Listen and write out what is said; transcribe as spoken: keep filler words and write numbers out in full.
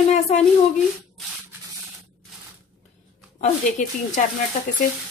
में आसानी होगी। और देखिए तीन चार मिनट तक इसे।